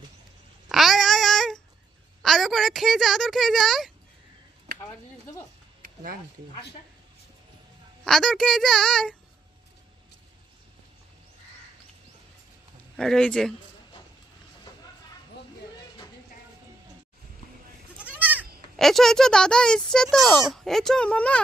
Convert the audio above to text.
আয় আয় আয়, আদর করে খেয়ে যা, আদর খেয়ে যায়, আদর খেয়ে যায়। আর ওই যে এসো এসো, দাদা এসছে তো, এসো মামা।